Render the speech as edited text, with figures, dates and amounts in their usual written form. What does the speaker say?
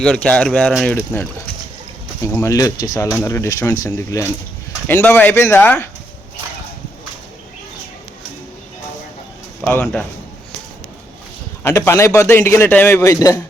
ఇక్కడ క్యార్ బేర్ అని ఎడుతున్నాడు. ఇంక మళ్ళీ వచ్చేసి వాళ్ళందరికీ డిస్టర్బెన్స్ ఎందుకులే అని. ఏం బాబా అయిపోయిందా? బాగుంటా అంటే పని అయిపోద్దా, ఇంటికి వెళ్ళే టైం అయిపోయిద్దా?